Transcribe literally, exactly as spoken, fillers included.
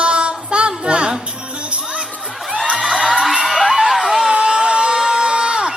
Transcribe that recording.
องสามค่ะ หัวนะ โอ้